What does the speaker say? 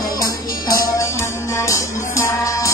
Lang ito ng mag-isa.